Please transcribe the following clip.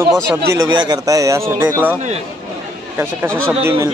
बहुत सब्जी लुबिया करता है यहाँ से, देख लो कैसे कैसे सब्जी मिल।